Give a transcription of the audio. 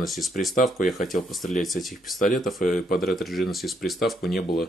Genesis приставку. Я хотел пострелять с этих пистолетов, и под Retro Genesis приставку не было.